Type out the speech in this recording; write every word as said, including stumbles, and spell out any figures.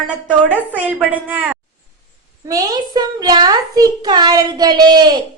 கவனத்தோட செயல்படுங்க. மேசம் ராசிக்காரர்களே.